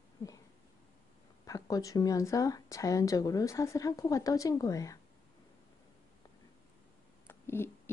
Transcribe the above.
바꿔주면서 자연적으로 사슬 한 코가 떠진 거예요.